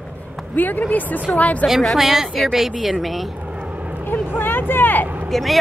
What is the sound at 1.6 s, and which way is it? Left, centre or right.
A woman's voice, centre.